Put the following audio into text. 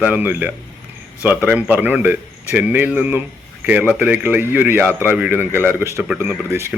എത്താനൊന്നുമില്ല. So അത്രയും പറഞ്ഞുകൊണ്ട് ചെന്നൈയിൽ നിന്നും കേരളത്തിലേക്കുള്ള ഈ ഒരു യാത്രാ വീഡിയോ നിങ്ങൾക്ക് എല്ലാവർക്കും ഇഷ്ടപ്പെട്ടെന്ന് പ്രതീക്ഷിക്കുന്നു.